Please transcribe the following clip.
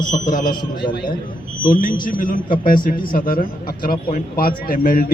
17ला सुरू झालेलं आहे. दोन्हींची मिळून कपॅसिटी साधारण 11.5 MLD.